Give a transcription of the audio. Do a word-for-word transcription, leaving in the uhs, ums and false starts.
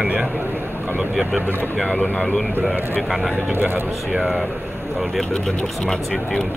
Ya, kalau dia berbentuknya alun-alun berarti tanahnya juga harus siap. Kalau dia berbentuk smart city untuk